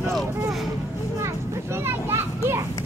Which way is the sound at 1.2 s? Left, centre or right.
Right.